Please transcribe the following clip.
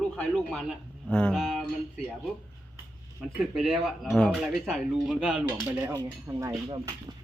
ลูกใครลูกมันอะ อ่า เวลามันเสียปุ๊บมันสึกไปแล้วอะเราเอาอะไรไปใส่รูมันก็หลวมไปแล้วเงี้ยข้างในมันก็